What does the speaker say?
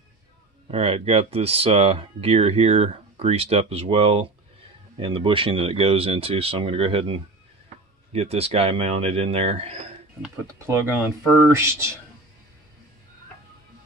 All right, got this gear here greased up as well, and the bushing that it goes into, so I'm going to go ahead and get this guy mounted in there. I'm going to put the plug on first.